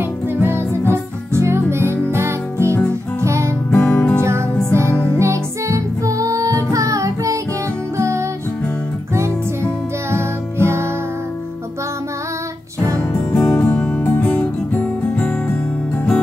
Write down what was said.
Franklin Roosevelt, Truman, McCain, Kent, Johnson, Nixon, Ford, Carter, Reagan, Bush, Clinton, W, Obama, Trump.